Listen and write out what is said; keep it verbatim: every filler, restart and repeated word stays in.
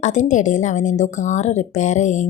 അതിന്റെ ഇടയിൽ അവൻ എന്തോ കാറ് റിപ്പയർ.